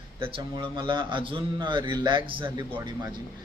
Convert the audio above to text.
त्याच्यामुळं मला अजून रिलॅक्स झाली बॉडी माझी.